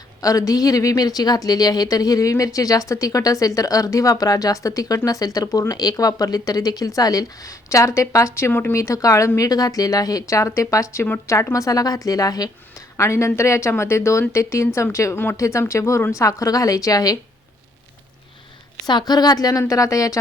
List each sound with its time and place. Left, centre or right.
0.2 s a woman's voice: left
8.7 s a woman's voice: left
12.7 s a woman's voice: left
18.9 s a woman's voice: left